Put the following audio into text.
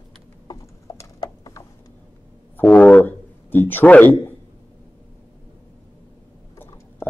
For Detroit,